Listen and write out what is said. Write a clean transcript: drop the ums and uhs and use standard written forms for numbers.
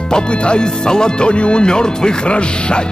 Попытайся ладони у мертвых разжать.